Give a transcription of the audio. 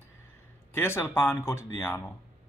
¿Qué es el pan cotidiano?